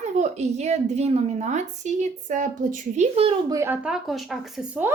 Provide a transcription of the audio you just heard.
І є дві номінації: це плечові вироби, а також аксесуари.